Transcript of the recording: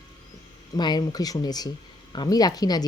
মায়ের মুখে শুনেছি, আমি রাখি না।